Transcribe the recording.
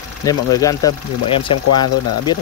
Nên mọi người cứ an tâm, thì bọn em xem qua thôi là đã biết.